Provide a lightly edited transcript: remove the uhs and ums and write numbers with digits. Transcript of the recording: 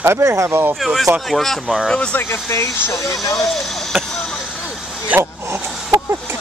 I better have all fuck work tomorrow. It was like a facial, you know? Oh.